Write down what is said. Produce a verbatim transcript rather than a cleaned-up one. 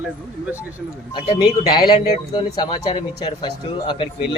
లేదు, ఇన్వెస్టిగేషన్. అంటే మీకు డయల్ హండ్రెడ్ తోని సమాచారం ఇచ్చారు ఫస్ట్ అక్కడికి వెళ్ళి.